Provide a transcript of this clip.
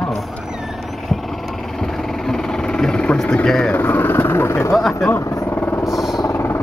Oh. You have to press the gas. You okay? Oh.